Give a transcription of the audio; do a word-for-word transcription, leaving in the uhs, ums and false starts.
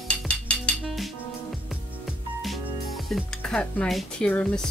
To cut my tiramisu.